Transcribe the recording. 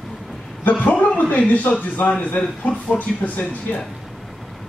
The problem with the initial design is that it put 40% here.